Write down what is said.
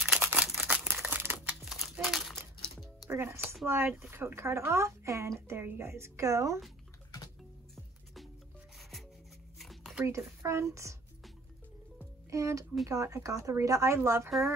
We're gonna slide the code card off, and there you guys go. Three to the front. And we got a Gothorita. I love her.